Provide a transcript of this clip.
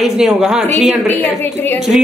नहीं होगा, हाँ 300।